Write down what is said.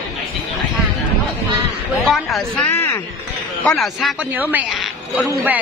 Con ở xa, con ở xa con nhớ mẹ, con không về.